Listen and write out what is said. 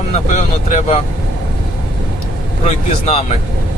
Напевно, треба пройти з нами.